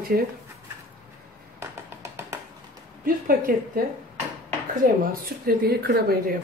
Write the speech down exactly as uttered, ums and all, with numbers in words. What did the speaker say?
Bir pakette krema, sütle değil krema ile.